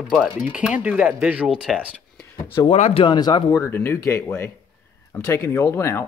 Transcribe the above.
But you can do that visual test. So what I've done is I've ordered a new gateway. I'm taking the old one out.